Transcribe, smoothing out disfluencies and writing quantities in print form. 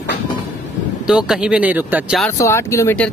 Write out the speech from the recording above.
तो कहीं भी नहीं रुकता। 408 किलोमीटर।